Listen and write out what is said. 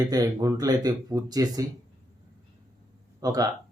అయితే గుంటలు అయితే పూర్తి చేసి ఒక